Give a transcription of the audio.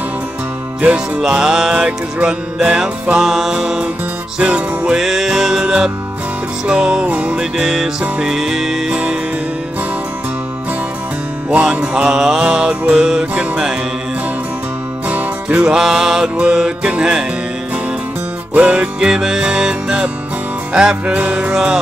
Just like his rundown farm, soon withered up and slowly disappeared. One hard-working man, two hard-working hands were giving up after all.